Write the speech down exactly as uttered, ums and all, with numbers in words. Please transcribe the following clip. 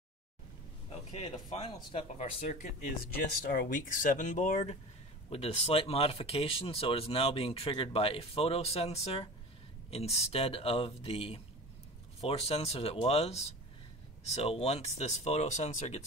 Okay, the final step of our circuit is just our week seven board with a slight modification, so it is now being triggered by a photosensor instead of the force sensor that was. So once this photosensor gets